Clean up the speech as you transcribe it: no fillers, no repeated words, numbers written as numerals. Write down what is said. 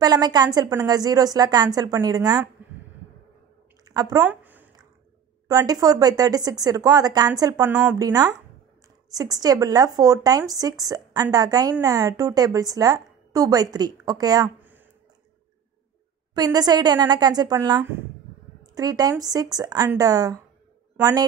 இப்போ எல்லாமே கேன்சல் பண்ணுங்கள், ஜீரோஸ்லாம் கேன்சல் பண்ணிவிடுங்க. அப்புறம் 24 by 36 இருக்கும், அதை கேன்சல் பண்ணோம் அப்படின்னா 6 டேபிளில் 4 times 6 and again 2 டேபிள்ஸில் 2 by 3. ஓகேயா? இப்போ இந்த சைடு என்னென்ன கேன்சல் பண்ணலாம்? 3 times 6 and 1.